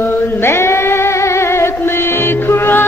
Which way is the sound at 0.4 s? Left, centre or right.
Left.